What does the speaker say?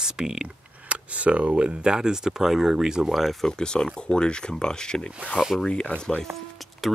Speed. So that is the primary reason why I focus on cordage, combustion, and cutlery as my three.